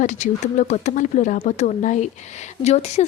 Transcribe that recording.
వారి జీవితంలో కొత్త మలుపులు రాబోతూ ఉన్నాయి. జ్యోతిష